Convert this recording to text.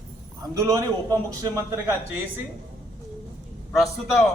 అందులోని ఉప ముఖ్యమంత్రిగా చేసి ప్రస్తుత.